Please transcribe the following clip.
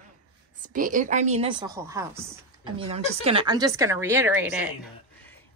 It's big. I mean, this is a whole house. I mean, I'm just gonna reiterate it.